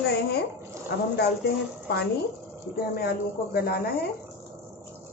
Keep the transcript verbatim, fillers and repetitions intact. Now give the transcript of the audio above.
गए हैं। अब हम डालते हैं पानी, क्योंकि हमें आलूओं को गलाना है।